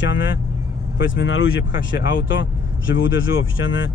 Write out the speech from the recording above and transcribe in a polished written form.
Ścianę, powiedzmy na luzie pcha się auto, żeby uderzyło w ścianę.